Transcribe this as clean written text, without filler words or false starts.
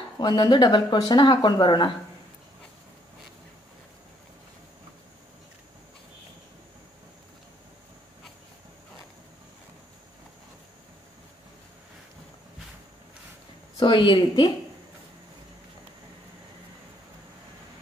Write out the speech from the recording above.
ಒಂದೊಂದು ಡಬಲ್ ಕ್ರೋಶನ ಹಾಕೊಂಡು ಬರೋಣ. ಸೊ ಈ ರೀತಿ.